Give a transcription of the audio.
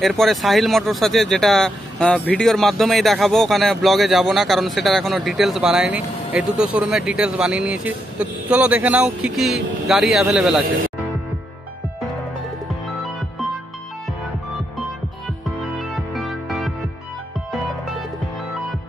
এরপরে সাহিল মোটরস আছে, যেটা ভিডিওর মাধ্যমেই দেখাবো, ওখানে ব্লগে যাব না, কারণ সেটার এখনও ডিটেলস বানাইনি। এই দুটো শোরুমের ডিটেলস বানিয়ে নিয়েছি। তো চলো দেখে নাও কি কি গাড়ি অ্যাভেলেবেল আছে।